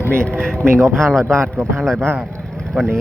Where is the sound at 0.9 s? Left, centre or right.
Centre.